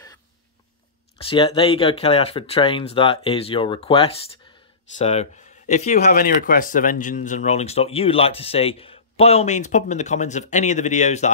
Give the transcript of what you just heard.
So yeah, there you go, Kelly Ashford Trains. That is your request. So if you have any requests of engines and rolling stock you'd like to see, by all means, pop them in the comments of any of the videos that